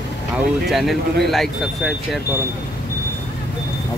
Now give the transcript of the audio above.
ଆଉ ଚ୍ୟାନେଲକୁ ବି like, subscribe, share କରନ୍ତୁ।